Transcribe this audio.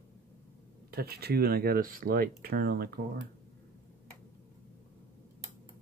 Touch two and I got a slight turn on the core.